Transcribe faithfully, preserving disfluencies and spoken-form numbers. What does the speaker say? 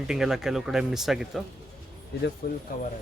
Painting ಎಲ್ಲ ಕೆಲವು ಕಡೆ ಮಿಸ್ ಆಗಿತ್ತು. ಇದು ಫುಲ್ ಕವರ್.